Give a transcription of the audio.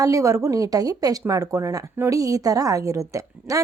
ಅಲ್ಲಿವರೆಗೂ ನೀಟಾಗಿ ಪೇಸ್ಟ್ ಮಾಡ್ಕೊಳ್ಳೋಣ. ನೋಡಿ, ಈ ಥರ ಆಗಿರುತ್ತೆ. ನಾನು.